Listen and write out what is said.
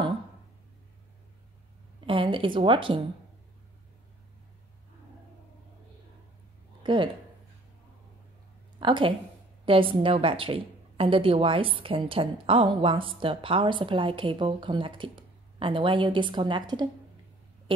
On, and it's working. Good. Okay, there's no battery, and the device can turn on once the power supply cable connected. And when you disconnect it,